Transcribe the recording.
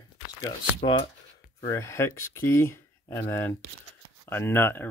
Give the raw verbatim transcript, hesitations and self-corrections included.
It's got a spot for a hex key and then a nut.